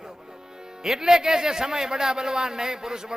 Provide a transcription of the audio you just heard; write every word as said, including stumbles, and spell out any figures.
એટલે કે છે, સમય બડા બલવાન નહીં પુરુષ.